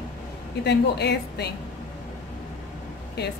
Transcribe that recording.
Y tengo este, que es